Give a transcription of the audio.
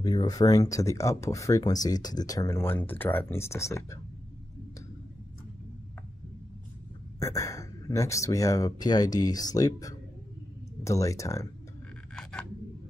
Be referring to the output frequency to determine when the drive needs to sleep. Next, we have a PID sleep delay time.